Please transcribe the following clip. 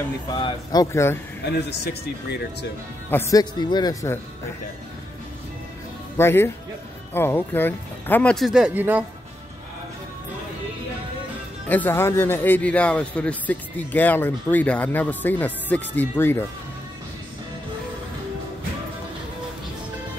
75. Okay. And there's a 60 breeder too. A 60, where is that? Right there. Right here? Yep. Oh, okay. How much is that, you know? 180, I think. It's $180 for this 60-gallon breeder. I never seen a 60 breeder.